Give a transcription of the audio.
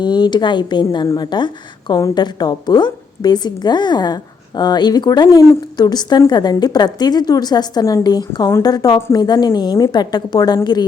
నీట్గా అయిపోయింది అనమాట కౌంటర్ టాప్. బేసిక్గా ఇవి కూడా నేను తుడుస్తాను కదండి, ప్రతిదీ తుడిసేస్తానండి. కౌంటర్ టాప్ మీద నేను ఏమీ పెట్టకపోవడానికి.